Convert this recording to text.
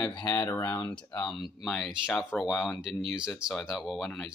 I've had around my shop for a while and didn't use it, so I thought, well, why don't I